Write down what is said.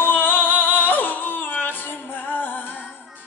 울지 마.